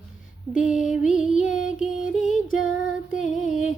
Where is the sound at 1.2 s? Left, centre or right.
Left.